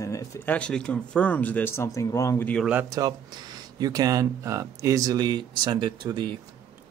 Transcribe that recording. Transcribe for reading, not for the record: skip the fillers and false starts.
And if it actually confirms there's something wrong with your laptop, you can easily send it to the